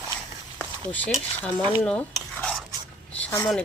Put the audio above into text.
কষে সামান্য সামান্য।